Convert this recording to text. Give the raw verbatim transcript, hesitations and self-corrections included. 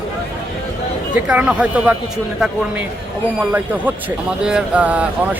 যে কারণে হয়তো বা কিছু নেতাকর্মী অবমূল্যায়িত হচ্ছে। আমাদের।